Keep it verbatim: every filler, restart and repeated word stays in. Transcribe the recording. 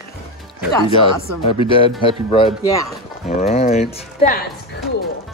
Happy That's guy. Awesome. Happy dad, happy bride. Yeah. All right. That's cool.